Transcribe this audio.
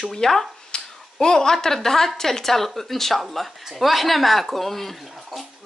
شوية وغتردها الثالثة ان شاء الله، وحنا معكم.